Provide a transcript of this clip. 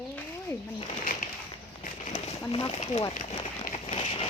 ย มันมาขวด